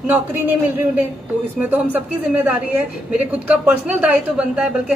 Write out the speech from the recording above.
नौकरी नहीं मिल रही उन्हें, तो इसमें तो हम सबकी जिम्मेदारी है। मेरे खुद का पर्सनल दायित्व बनता है, बल्कि।